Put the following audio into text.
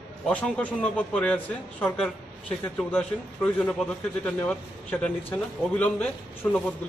অসংখ্য শূন্যপদ পড়ে আছে, সরকার সেক্ষেত্রে উদাসীন, প্রয়োজনীয় পদক্ষেপ যেটা নেওয়ার সেটা নিচ্ছে না। অবিলম্বে শূন্যপদগুলি।